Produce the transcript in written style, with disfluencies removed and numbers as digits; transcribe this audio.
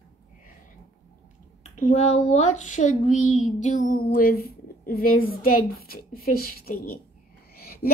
Well, what should we do with this dead fish thingy?